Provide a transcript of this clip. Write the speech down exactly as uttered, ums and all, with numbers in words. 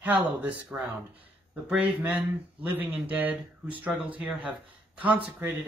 Hallow this ground. The brave men, living and dead, who struggled here have consecrated.